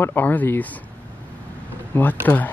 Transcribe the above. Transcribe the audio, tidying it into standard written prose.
What are these? What the